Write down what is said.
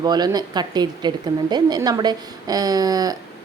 ഇതുപോലെ ഒന്ന് കട്ട് ചെയ്തിട്ടെടുക്കുന്നുണ്ട്. നമ്മുടെ.